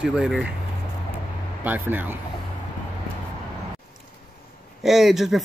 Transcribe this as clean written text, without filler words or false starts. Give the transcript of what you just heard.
See you later. Bye for now. Hey, just before